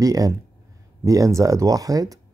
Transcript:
Bn، Bn زائد 1.